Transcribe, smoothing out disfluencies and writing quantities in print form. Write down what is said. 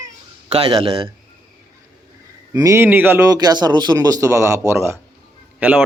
काय झालं? मी निघालो की असा रुसून बसतो बघा हा पोरगा. ह्याला.